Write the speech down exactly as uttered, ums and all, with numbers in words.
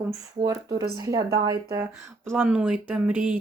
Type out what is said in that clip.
Комфорту, розглядайте, плануйте, мрійте.